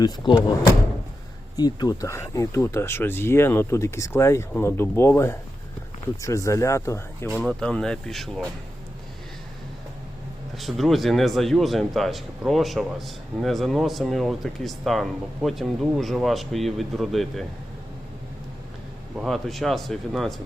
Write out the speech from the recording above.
Людського. І тут щось є, але тут якийсь клей, воно дубове, тут щось залято і воно там не пішло. Так що, друзі, не заюзуємо тачки, прошу вас, не заносимо його в такий стан, бо потім дуже важко її відродити. Багато часу і фінансів.